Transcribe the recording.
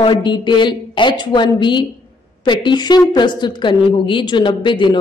और detail H-1B petition प्रस्तुत करनी होगी जो 90 दिनों।